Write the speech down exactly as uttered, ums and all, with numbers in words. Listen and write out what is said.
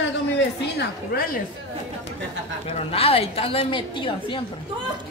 Con mi vecina, crueles. Pero nada, y están de metida siempre.